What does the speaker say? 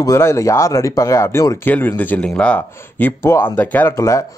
பதிலாக இதில் யார் நடிப்பாங்க அப்படின்னு ஒரு கேள்வி இருந்துச்சு இல்லைங்களா? இப்போது அந்த கேரக்டரில்